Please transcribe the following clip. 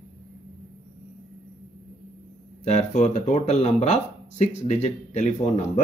Therefore, the total number of 6-digit telephone number.